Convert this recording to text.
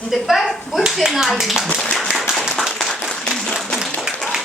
Тепер починаємо.